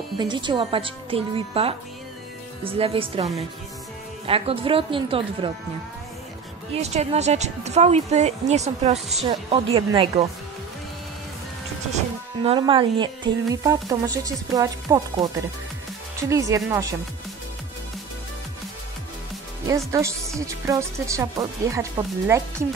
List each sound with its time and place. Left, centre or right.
0.2 s speech: centre
4.3 s speech: right
6.7 s speech: right
12.4 s speech: centre
19.9 s speech: centre